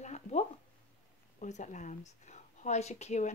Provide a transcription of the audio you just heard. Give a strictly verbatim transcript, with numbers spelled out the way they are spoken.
What? Or is that lambs? Hi, Shakira.